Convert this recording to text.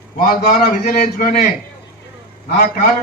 వాళ్ళ ద్వారా విజిలేయించుకొని నా కాలు.